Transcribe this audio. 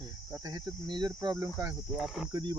तर आता ह्याच्यात मेजर प्रॉब्लेम काय होतो, आपण कधी.